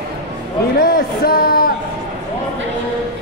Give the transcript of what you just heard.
Rimessa!